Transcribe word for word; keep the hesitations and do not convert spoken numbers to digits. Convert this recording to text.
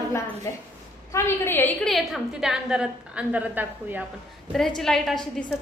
आणलंय. थांब, इकडे ये, इकडे ये, थांब. तिथे अंधारात अंधारात दाखवूया आपण. तर ह्याची लाईट अशी दिसत.